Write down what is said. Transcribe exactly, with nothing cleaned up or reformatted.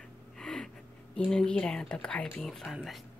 犬嫌いの宅配便さんだし。